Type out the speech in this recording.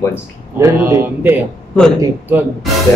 Points. Hindi ah. 12. 12.